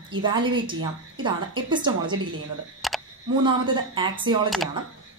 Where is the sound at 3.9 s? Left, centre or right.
Centre.